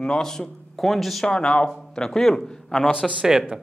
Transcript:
Nosso condicional, tranquilo? A nossa seta.